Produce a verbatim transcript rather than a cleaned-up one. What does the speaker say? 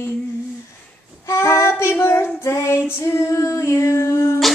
Happy birthday to you.